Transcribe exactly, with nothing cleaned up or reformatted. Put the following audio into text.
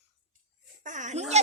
ป่า มึงอย่า